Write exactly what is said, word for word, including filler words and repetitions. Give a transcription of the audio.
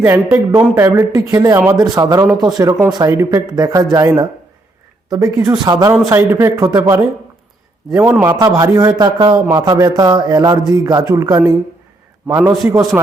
র্যানটেক ডোম ট্যাবলেটটি খেলে আমাদের সাধারণত সেরকম সাইড ইফেক্ট দেখা যায় না, তবে কিছু সাধারণ সাইড ইফেক্ট হতে পারে, যেমন মাথা ভারী হয়ে থাকা, মাথা ব্যথা, অ্যালার্জি, গা চুলকানি, মানসিক ও।